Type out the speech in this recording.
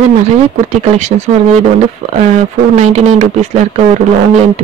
நிறைய குர்த்தி கலெக்ஷன்ஸும் இருந்தது. இது வந்து 499 ருபீஸில் இருக்க ஒரு லாங் லென்த்.